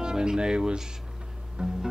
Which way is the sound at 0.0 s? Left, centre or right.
Right.